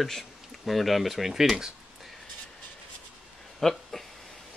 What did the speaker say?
When we're done between feedings. Up.